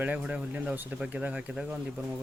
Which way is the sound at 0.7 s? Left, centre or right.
Right.